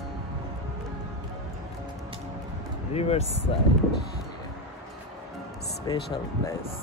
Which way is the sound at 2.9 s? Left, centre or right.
Centre.